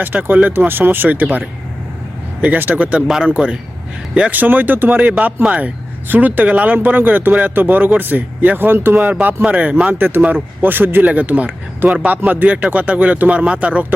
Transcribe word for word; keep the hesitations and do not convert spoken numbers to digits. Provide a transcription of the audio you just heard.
কাজটা করলে তোমার সমস্যা হইতে পারে, এই কাজটা করতে বারণ করে। এক সময় তো তোমার এই বাপ মায় শুরুর থেকে লালন পালন করে তোমার এত বড় করছে, এখন তোমার বাপ মারে মানতে তোমার অসহ্য লাগে। তোমার তোমার বাপ মা দুই একটা কথা কইলে তোমার মাথার রক্ত।